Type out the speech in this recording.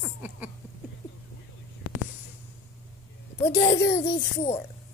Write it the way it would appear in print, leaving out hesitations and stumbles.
What the heck are these for?